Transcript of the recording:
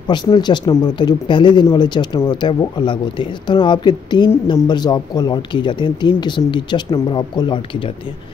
Personal chest number होता है, जो पहले दिन वाले चेस्ट नंबर होता है वो अलग होते हैं। इस तरह आपके 3 नंबर्स आपको अलॉट किए जाते हैं, 3 किस्म की चेस्ट नंबर आपको अलॉट किए जाते हैं।